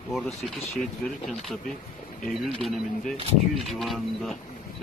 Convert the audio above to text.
Orada 8 şehit verirken tabii Eylül döneminde 200 civarında.